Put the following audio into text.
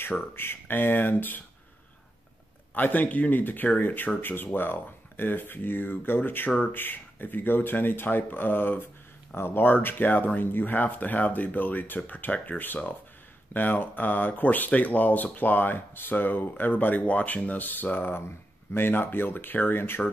Church. And I think you need to carry at church as well. If you go to church, if you go to any type of large gathering, you have to have the ability to protect yourself. Now, of course, state laws apply, so everybody watching this may not be able to carry in church.